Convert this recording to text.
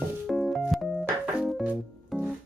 (no speech)